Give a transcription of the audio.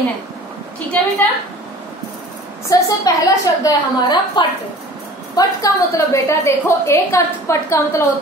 हैं। ठीक है बेटा, सबसे पहला शब्द है हमारा पट। पट का मतलब बेटा देखो, एक अर्थ पट का मतलब।